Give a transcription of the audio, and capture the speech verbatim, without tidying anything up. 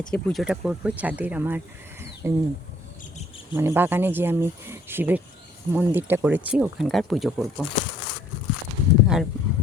আজকে পুজোটা করব ছাদের আমার মানে বাগানে যে আমি শিবের মন্দিরটা করেছি ওখানকার পুজো করব। আর।